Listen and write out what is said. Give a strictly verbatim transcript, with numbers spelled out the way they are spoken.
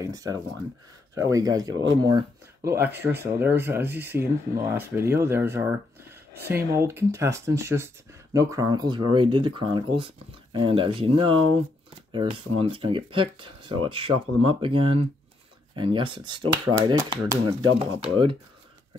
Instead of one. So that way you guys get a little more, a little extra. So there's, as you seen from the last video, there's our same old contestants, just no Chronicles. We already did the Chronicles. And as you know, there's the one that's gonna get picked. So let's shuffle them up again. And yes, it's still Friday because we're doing a double upload.